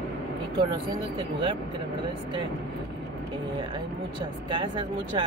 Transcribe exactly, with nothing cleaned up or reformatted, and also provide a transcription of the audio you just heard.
Y conociendo este lugar, porque la verdad es que eh, hay muchas casas, mucha.